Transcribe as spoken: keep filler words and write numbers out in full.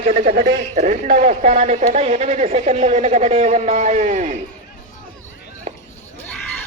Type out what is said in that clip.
వెనుకబడి రెండవ స్థానాన్ని కూడా ఎనిమిది సెకండ్లు వెనుకబడి ఉన్నాయి.